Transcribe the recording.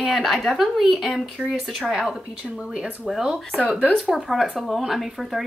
And I definitely am curious to try out the Peach and Lily as well. So those four products alone, I mean, for 30